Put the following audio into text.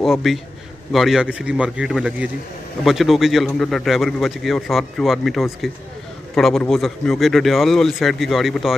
अभी गाड़ी आके सीधी मार्केट में लगी है जी। बचत हो गई जी अल्हम्दुलिल्लाह, ड्राइवर भी बच गया और साथ जो आदमी था उसके थोड़ा बहुत वो ज़ख्मी हो गए। डडियाल वाली साइड की गाड़ी बता।